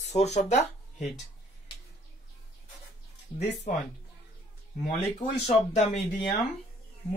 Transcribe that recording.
Source of the heat. This point, molecules of the medium.